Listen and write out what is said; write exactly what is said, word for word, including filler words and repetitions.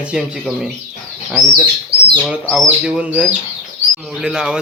कॅल्शियमची कमी. आणि जर जोरात आवाज येऊन जर मोडलेला आवाज.